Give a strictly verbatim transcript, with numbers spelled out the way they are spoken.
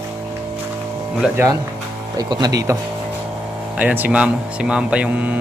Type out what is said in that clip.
Mula dyan, paikot na dito. Ayan si ma'am. Si ma'am pa yung